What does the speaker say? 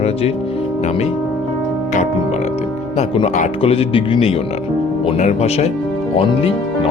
মহারাজের নামে কার্টুন বানাতেন। না, কোনো আর্ট কলেজের ডিগ্রি নেই ওনার। ওনার ভাষায় অনলি।